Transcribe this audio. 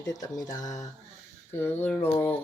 됐답니다. 그걸로.